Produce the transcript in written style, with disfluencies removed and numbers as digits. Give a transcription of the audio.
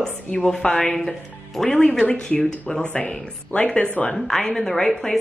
You will find really, really cute little sayings. Like this one, I am in the right place.